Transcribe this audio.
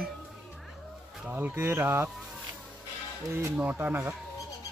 কালকে রাত এই 9টা নাগাদ।